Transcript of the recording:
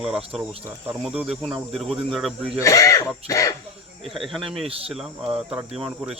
রাস্তার অবস্থা, তার মধ্যেও দেখুন আমার দীর্ঘদিন ধরে একটা ব্রিজের রাস্তা খারাপ ছিল। এখানে আমি এসেছিলাম, তারা ডিমান্ড করেছে।